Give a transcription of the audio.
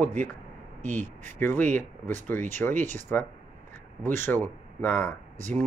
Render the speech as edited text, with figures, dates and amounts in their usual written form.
Подвиг и впервые в истории человечества вышел на земную.